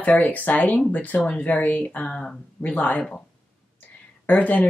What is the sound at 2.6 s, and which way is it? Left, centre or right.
Speech, left.